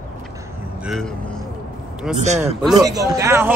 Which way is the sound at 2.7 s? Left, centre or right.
Centre.